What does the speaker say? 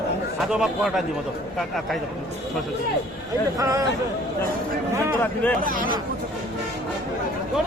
আজ আমার কটা দিব তো কাই 600 দিবে। তোরা দিবে।